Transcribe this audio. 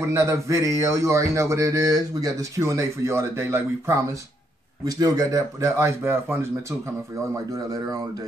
With another video. You already know what it is. We got this Q&A for y'all today, like we promised. We still got that ice bath punishment too coming for y'all. We might do that later on today.